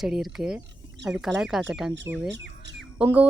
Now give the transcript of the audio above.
செடி இருக்குது. அது கலர் காக்கட்டான் பூ. உங்கள்.